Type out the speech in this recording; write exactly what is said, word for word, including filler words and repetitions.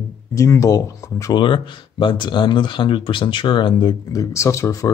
gimbal controller, but I'm not one hundred percent sure, and the, the software for